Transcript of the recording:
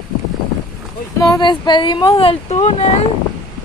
Nos despedimos del túnel.